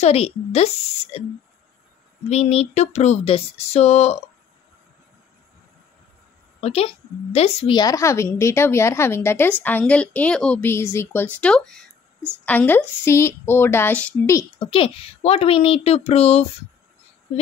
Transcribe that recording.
Sorry, this we need to prove this. So okay, this we are having, data we are having, that is angle AOB is equals to angle CO dash D. Okay, what we need to prove?